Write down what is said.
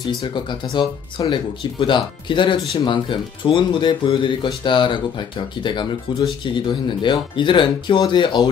수 있을 것 같아서 설레고 기쁘다. 기다려주신 만큼 좋은 무대 보여드릴 것이다 라고 밝혀 기대감을 고조시키기도 했는데요. 이들은 키워드에